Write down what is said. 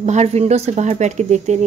बाहर विंडो से बाहर बैठ के देखते रही।